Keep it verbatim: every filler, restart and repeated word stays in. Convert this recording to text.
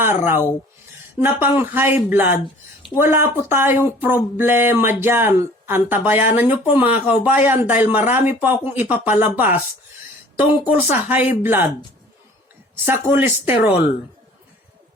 Araw na pang high blood, wala po tayong problema dyan. Antabayanan nyo po, mga kaubayan, dahil marami po akong ipapalabas tungkol sa high blood, sa kolesterol.